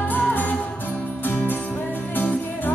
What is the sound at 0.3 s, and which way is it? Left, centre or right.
Music, left.